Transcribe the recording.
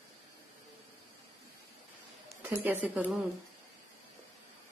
फिर कैसे करूं?